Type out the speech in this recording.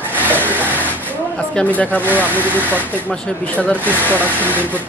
আজকে আমি দেখাবো আপনি যদি প্রত্যেক মাসে 20,000 পিস প্রোডাকশন বের করতে